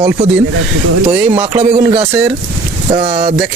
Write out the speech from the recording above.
অল্প দিন। তো এই মাকড়া বেগুন গাছের দেখেন।